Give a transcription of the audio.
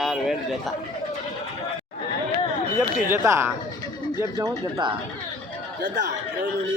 6,000 జత. ఇది చెప్తే జత, ఇది చెప్తాము జత. జత.